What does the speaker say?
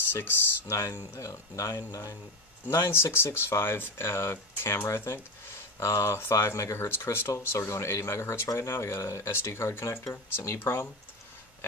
9665 camera, I think. 5 megahertz crystal, so we're going to 80 megahertz right now. We got a SD card connector, some EEPROM.